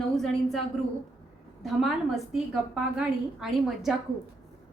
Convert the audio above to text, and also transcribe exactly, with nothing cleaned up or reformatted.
नऊ जणींचा ग्रुप, धमाल मस्ती, गप्पा, गाणी आणि मज्जा खूप.